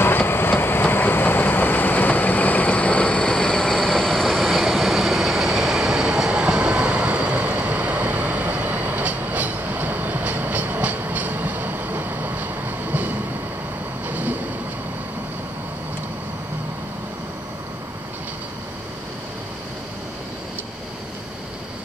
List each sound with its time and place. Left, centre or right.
0.0 s vehicle: left; by 13.1 s right
14.0 s train: right